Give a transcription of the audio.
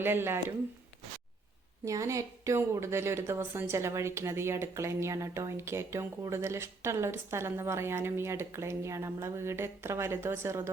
എല്ലാവരും. ഞാൻ ഏറ്റവും കൂടുതൽ ഒരു ദിവസം ചിലവഴിക്കുന്നത് ഈ അടുക്കള തന്നെയാണ് കേട്ടോ. എനിക്ക് ഏറ്റവും കൂടുതൽ ഇഷ്ടമുള്ള ഒരു സ്ഥലം എന്ന് പറയാനും ഈ അടുക്കള തന്നെയാണ്. നമ്മളെ വീട് എത്ര വലുതോ ചെറുതോ.